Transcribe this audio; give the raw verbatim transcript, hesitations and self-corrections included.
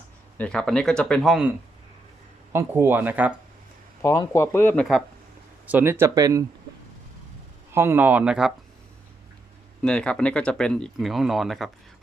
นี่ครับ อันนี้ก็จะเป็นห้อง ห้องครัวนะครับ พอห้องครัวปุ๊บนะครับ ส่วนนี้จะเป็น ห้องนอนนะครับ นี่ครับ อันนี้ก็จะเป็นอีกหนึ่งห้องนอนนะครับ